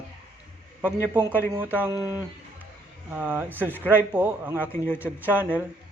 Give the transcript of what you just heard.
Huwag niyo pong kalimutang subscribe po ang aking YouTube channel.